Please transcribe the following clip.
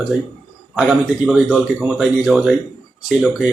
যায়, আগামীতে কীভাবে এই দলকে ক্ষমতায় নিয়ে যাওয়া যায়, সেই লক্ষ্যে।